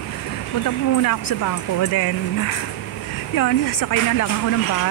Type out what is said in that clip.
Punta po muna ako sa bangko. Then, yun, sasakay na lang ako ng bus.